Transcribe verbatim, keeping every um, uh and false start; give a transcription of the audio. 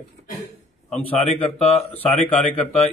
हम सारे करता सारे कार्यकर्ता।